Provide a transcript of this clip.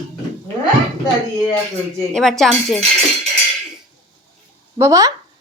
হ্যাঁ, দাঁড়িয়ে এক হয়েছে। এবার চামচে বাবা।